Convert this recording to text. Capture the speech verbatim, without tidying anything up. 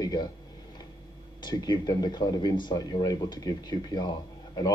Figure to give them the kind of insight you're able to give Q P R. And